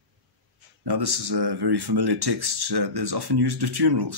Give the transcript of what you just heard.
Now, this is a very familiar text that is often used at funerals.